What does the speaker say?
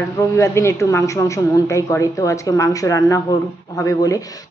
রবিবার দিন একটু মাংস মাংস মনটাই করে, তো আজকে মাংস রান্না হবে বলে।